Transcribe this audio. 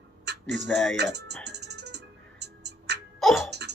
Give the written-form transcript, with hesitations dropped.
He's there, yeah. Oh!